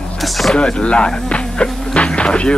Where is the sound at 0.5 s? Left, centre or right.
Left.